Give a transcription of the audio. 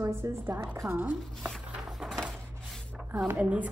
Choices.com. And these